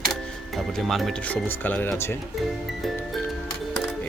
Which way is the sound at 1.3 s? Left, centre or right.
Left.